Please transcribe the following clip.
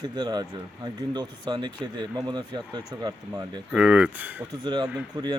Kediler harcıyorum. Hani günde 30 tane kedi, mamanın fiyatları çok arttı maliyeti. Evet. 30 liraya aldığım kuru yem.